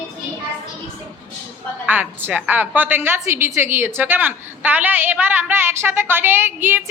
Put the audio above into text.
আচ্ছা, পতেঙ্গা সি বিচে গিয়েছো, কেমন? তাহলে এবার আমরা একসাথে কয়টায় গিয়েছি?